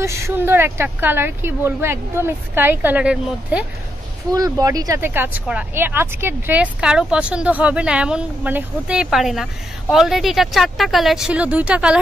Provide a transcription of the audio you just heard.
সুন্দর একটা কালার, কি বলবো, একদম স্কাই কালারের মধ্যে ফুল বডিটাতে কাজ করা। এ আজকের ড্রেস কারো পছন্দ হবে না এমন মানে হতেই পারে না। অলরেডি এটা চারটা কালার ছিল, দুইটা কালার।